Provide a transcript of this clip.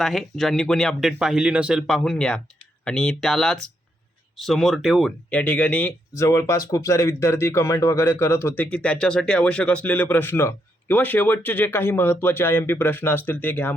आहे. ज्यांनी कोणी अपडेट पाहिली नसेल, पाहून घ्या. आणि त्यालाच समोर ठेवून या ठिकाणी जवळपास खूप सारे विद्यार्थी कमेंट वगैरे करत होते की त्याच्यासाठी आवश्यक असलेले प्रश्न किंवा शेवटचे जे काही महत्त्वाचे IMP प्रश्न असतील ते घ्या.